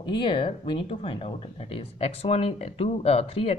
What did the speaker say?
Here we need to find out, that is x1 is 2 3x.